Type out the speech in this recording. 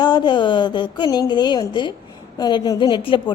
தெரியாததுக்கு நீங்களே வந்து நெட்டில் போட்டு.